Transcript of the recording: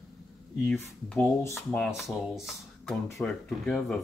If both muscles contract together,